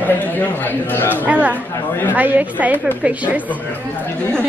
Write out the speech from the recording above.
Ella, are you excited for pictures?